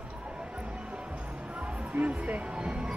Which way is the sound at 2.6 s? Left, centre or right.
Right.